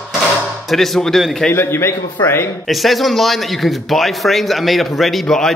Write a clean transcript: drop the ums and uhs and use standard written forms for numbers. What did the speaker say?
So this is what we're doing, okay? Look, you make up a frame. It says online that you can buy frames that are made up already, but I